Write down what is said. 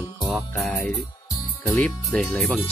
Có cái clip để lấy bằng.